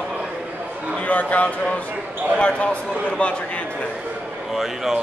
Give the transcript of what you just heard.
The New York Gauchos. Omar, tell us a little bit about your game today. Well, you know,